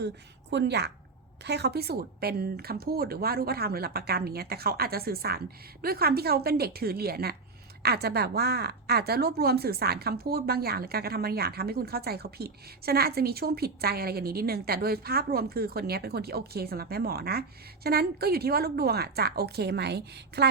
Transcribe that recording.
คุณอยากให้เขาพิสูจน์เป็นคำพูดหรือว่ารูปธรรมหรือหลักประกันอย่างเงี้ยแต่เขาอาจจะสื่อสารด้วยความที่เขาเป็นเด็กถือเหรียญน่ะอาจจะแบบว่าอาจจะรวบรวมสื่อสารคำพูดบางอย่างหรือการกระทำบางอย่างทำให้คุณเข้าใจเขาผิด ฉะนั้นอาจจะมีช่วงผิดใจอะไรอย่างนี้นิดนึง แต่โดยภาพรวมคือคนนี้เป็นคนที่โอเคสำหรับแม่หมอนะ ฉะนั้นก็อยู่ที่ว่าลูกดวงอ่ะจะโอเคไหมใคร